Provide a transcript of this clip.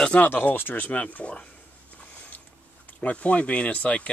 That's not the holster it's meant for. My point being, it's like